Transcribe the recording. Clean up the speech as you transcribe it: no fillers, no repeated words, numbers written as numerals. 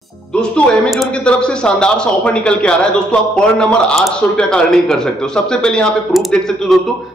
दोस्तों अमेज़न की तरफ से शानदार सा ऑफर निकल के आ रहा है। दोस्तों आप पर नंबर 800 रुपया का अर्निंग कर सकते हो। सबसे पहले यहाँ पे प्रूफ देख सकते हो दोस्तों।